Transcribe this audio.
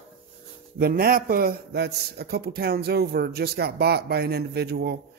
The Napa that's a couple towns over just got bought by an individual.